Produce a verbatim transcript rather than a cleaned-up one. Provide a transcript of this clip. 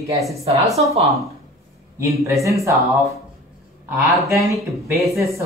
Acids are also formed in presence of organic bases.